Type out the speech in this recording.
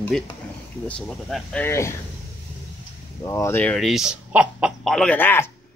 Bit. Give us a look at that there. Oh, there it is. Look at that.